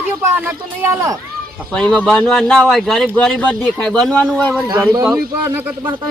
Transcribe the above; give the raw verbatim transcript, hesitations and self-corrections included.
પા નકર તો નહીં આલે. પણ એમાં બનવા ના હોય, ગરીબ ગરીબ જ દેખાય, બનવાનું હોય વળી ગરીબ. બનવી પડે, નકર તો પાછા.